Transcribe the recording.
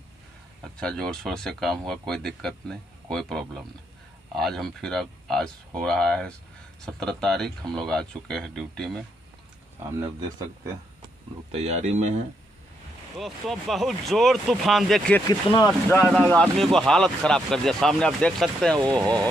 अच्छा जोर शोर से काम हुआ, कोई दिक्कत नहीं, कोई प्रॉब्लम नहीं। आज हम फिर अब आज हो रहा है 17 तारीख, हम लोग आ चुके हैं ड्यूटी में। सामने आप देख सकते हैं हम लोग तैयारी में हैं। दोस्तों बहुत जोर तूफान देखिए कितना ज़्यादा आदमी को हालत ख़राब कर दिया। सामने आप देख सकते हैं, ओ हो।